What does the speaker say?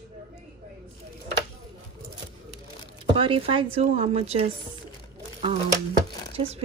But if I do, I'm gonna just